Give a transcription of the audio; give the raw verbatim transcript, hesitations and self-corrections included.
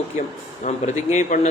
முக்கியம். நாம் பிரதிஜை பண்ண.